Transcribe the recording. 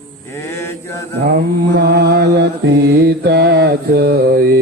Ye ca dhammā atītā ca,